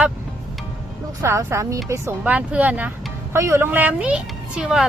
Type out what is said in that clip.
ลูกสาวสามีไปส่งบ้านเพื่อนนะเขาอยู่โรงแรมนี้ชื่อว่า